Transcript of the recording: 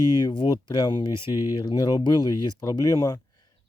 І от прям, якщо не робили, є проблема.